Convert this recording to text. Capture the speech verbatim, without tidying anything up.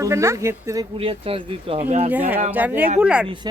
না। ক্ষেত্রে courier charge দিতে হবে। আর যারা হ্যাঁ, যারা regular।